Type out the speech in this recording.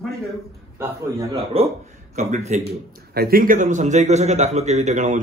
મળી ગયું. દાખલો અહીંયા આગળ આપણો કમ્પ્લીટ થઈ ગયો. I think કે તમને સમજાઈ ગયો છે કે દાખલો કેવી રીતે ગણવો.